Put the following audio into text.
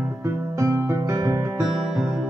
(no speech)